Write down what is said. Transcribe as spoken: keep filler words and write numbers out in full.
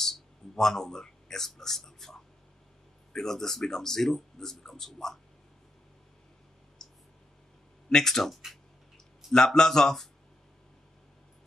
one over s plus alpha, because this becomes zero, this becomes one. Next term, Laplace of